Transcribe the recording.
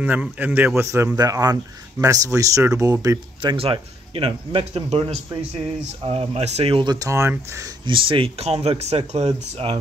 In there with them that aren't massively suitable would be things like, you know, mixed Mbuna species. I see all the time. You see convict cichlids.